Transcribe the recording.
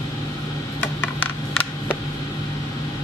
(no speech)